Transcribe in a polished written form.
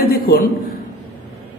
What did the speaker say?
দেখুন।